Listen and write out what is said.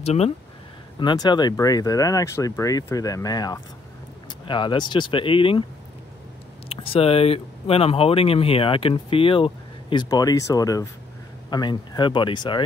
Abdomen, and that's how they breathe. They don't actually breathe through their mouth. That's just for eating. So when I'm holding him here, I can feel his body sort of, I mean, her body, sorry.